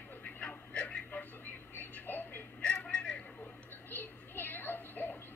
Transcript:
They count every person in each home in every neighborhood. The kids count? Of course.